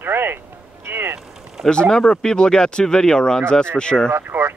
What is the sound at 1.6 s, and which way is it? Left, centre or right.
Speech, centre.